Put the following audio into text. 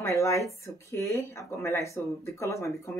My lights, okay, I've got my lights, so the colors might be coming.